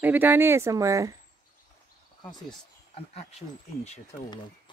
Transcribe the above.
Maybe down here somewhere. I can't see an actual inch at all of.